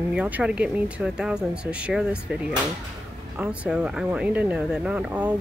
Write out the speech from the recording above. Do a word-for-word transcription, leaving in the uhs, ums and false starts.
Y'all try to get me to a thousand, so share this video. Also, I want you to know that not all